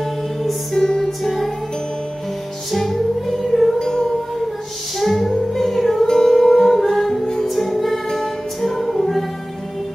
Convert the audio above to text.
สู่ใจ ฉันไม่รู้ว่ามันจะนานเท่าไร